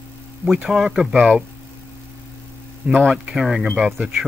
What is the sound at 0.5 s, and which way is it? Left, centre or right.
Speech, centre.